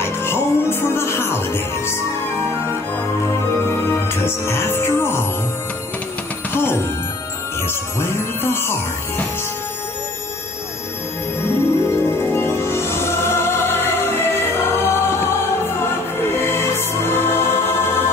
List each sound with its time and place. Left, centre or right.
0.0 s music: left
4.1 s music: left
6.5 s music: left
11.4 s music: left
16.3 s music: left